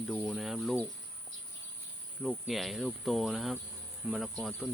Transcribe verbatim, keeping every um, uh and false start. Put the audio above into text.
ดูนะครับลูก ลูกใหญ่ลูกโตนะครับมะละกอต้น